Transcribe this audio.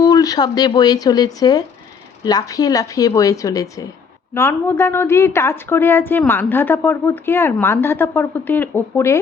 শব্দে বয়ে চলেছে, লাফিয়ে লাফিয়ে বয়ে চলেছে। নর্মদা নদী টাচ করে আছে মান্ধাতা পর্বতকে, আর মান্ধাতা পর্বতের ওপরে।